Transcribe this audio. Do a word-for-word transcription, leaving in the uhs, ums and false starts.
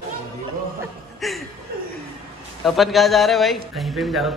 अपन कहाँ जा रहे हैं भाई? कहीं पे भी जा रहा।